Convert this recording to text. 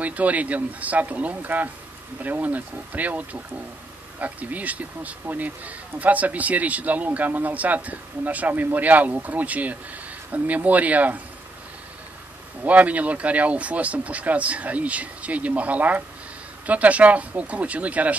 Locuitorii din satul Lunca, împreună cu preotul, cu activiștii, cum spune, în fața bisericii de la Lunca am înălțat un așa memorial, o cruce în memoria oamenilor care au fost împușcați aici, cei din Mahala. Tot așa o cruce, nu chiar așa.